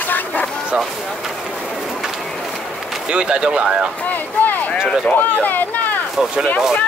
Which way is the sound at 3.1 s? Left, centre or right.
Centre.